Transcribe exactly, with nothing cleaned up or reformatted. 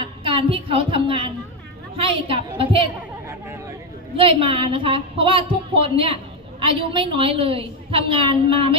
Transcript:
การที่เขาทำงาน ให้กับประเทศ เรื่อยมานะคะ เพราะว่าทุกคนเนี่ยอายุไม่น้อยเลยทำงานมาไม่